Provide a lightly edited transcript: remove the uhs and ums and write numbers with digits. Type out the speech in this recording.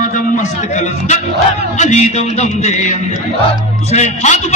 दम मस्त कलंदर अली दम दम दे अंदर। हुसैन हाथ।